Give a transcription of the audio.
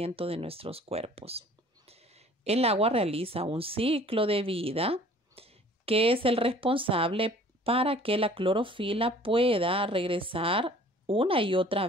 De nuestros cuerpos. El agua realiza un ciclo de vida que es el responsable para que la clorofila pueda regresar una y otra.